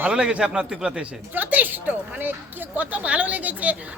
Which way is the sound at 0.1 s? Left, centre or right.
Centre.